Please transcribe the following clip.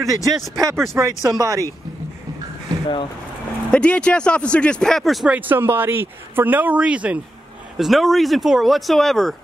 That just pepper sprayed somebody. Well, the DHS officer just pepper sprayed somebody for no reason. There's no reason for it whatsoever.